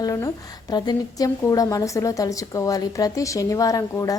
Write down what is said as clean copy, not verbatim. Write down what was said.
ప్రతినిత్యం కూడా మనసులో తలుచుకోవాలి. ప్రతి శనివారం కూడా.